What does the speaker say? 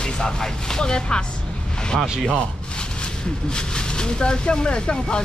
你啥胎？我给拍死。拍死吼。毋知啥物上拍。